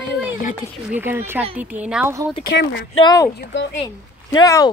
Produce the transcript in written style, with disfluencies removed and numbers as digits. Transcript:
Yeah, we're gonna trap Titi. And I'll hold the camera. No. You go in. No.